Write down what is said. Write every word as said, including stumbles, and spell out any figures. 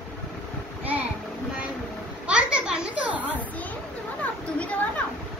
और दबाना तो और सेम दबाना, तू भी दबाना।